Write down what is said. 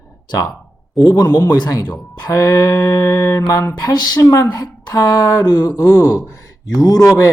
자, over는 뭐뭐 이상이죠. 8만 80만 헥타르의 유럽의.